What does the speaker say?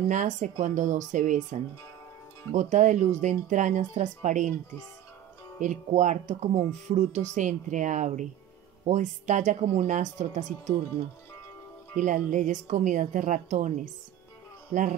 Nace cuando dos se besan, gota de luz de entrañas transparentes, el cuarto como un fruto se entreabre o estalla como un astro taciturno, y las leyes comidas de ratones, las